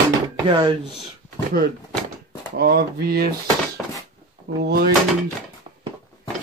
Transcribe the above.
You guys could obviously.